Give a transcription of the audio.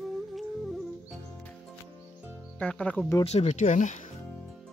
काँक्राको boat चाहिँ भेट्यो होइन।